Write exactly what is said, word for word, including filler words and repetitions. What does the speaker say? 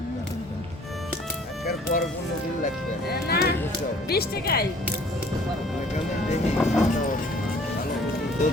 একের পর কোনো বিল লাগবে না, বিশ টাকাই। এখানে দেখি। ভালো।